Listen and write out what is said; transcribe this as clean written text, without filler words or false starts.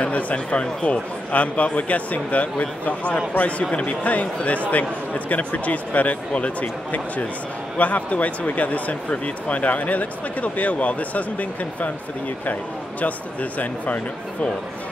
The Zenfone 4. But we're guessing that with the higher price you're going to be paying for this thing, it's going to produce better quality pictures. We'll have to wait till we get this in for review to find out, and it looks like it'll be a while. This hasn't been confirmed for the UK, just the Zenfone 4.